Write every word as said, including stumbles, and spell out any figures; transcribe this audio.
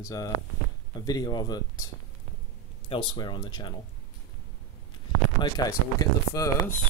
There's a, a video of it elsewhere on the channel. Okay, so we'll get the first.